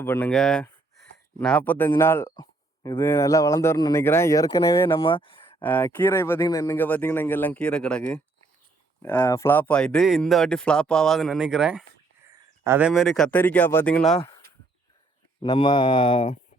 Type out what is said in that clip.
பண்ணுங்க. 45 நாள் இது நல்லா வளர்ந்து வரும்னு நினைக்கிறேன். ஏற்கனவே நம்ம கீரை பார்த்திங்கன்னா இங்கே பார்த்தீங்கன்னா இங்கெல்லாம் கீரை கிடக்கு. ஃப்ளாப் ஆகிட்டு இந்த வாட்டி ஃப்ளாப் ஆகாதுன்னு நினைக்கிறேன். அதேமாரி கத்தரிக்காய் பார்த்திங்கன்னா நம்ம.